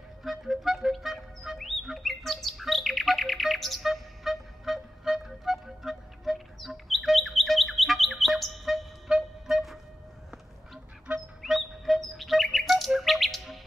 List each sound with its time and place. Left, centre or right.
0.2 s music: centre
11.1 s duck: centre
11.4 s chirp: centre